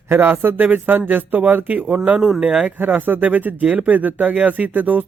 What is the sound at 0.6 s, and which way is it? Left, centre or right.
Speech, right.